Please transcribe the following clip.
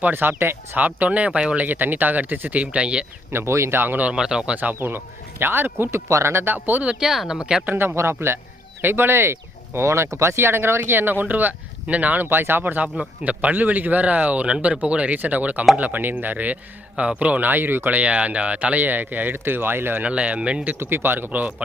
சாப்பாடு சாப்பிட்டேன். சாப்பிட்டோன்னே பையன் தண்ணி தாக எடுத்துச்சு திரும்பிட்டாங்க. நான் போய் இந்த அங்கன ஒரு மரத்தில் உட்காந்து சாப்பிடணும். யார் கூப்பிட்டு போகிறான்னா தான் போது வச்சியா நம்ம கேப்டன் தான் போகிறாப்புல. கைப்பாலே உனக்கு பசி அடங்குற வரைக்கும் என்ன கொண்டுருவ. இன்னும் நானும் பாய் சாப்பாடு சாப்பிடணும். இந்த பல்லு வலிக்கு வேறு ஒரு நண்பர் இப்போ கூட ரீசெண்டாக கூட கமெண்ட்டில் பண்ணியிருந்தார், ப்ரோ ஞாயிறு கொலையை அந்த தலையை எடுத்து வாயில் நல்லா மெண்டு துப்பி பாருங்க ப்ரோ.